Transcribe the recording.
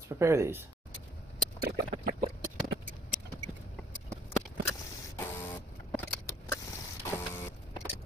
Let's prepare these.